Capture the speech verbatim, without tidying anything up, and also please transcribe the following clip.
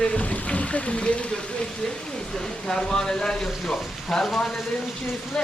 Kimse tüylerini dökme işlemi ise bu pervaneler yapıyor. Pervanelerin içerisine.